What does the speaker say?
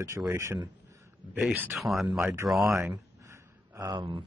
Situation based on my drawing.